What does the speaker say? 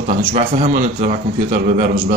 شو بعرف فهمهم انت تبع كمبيوتر ببرمج.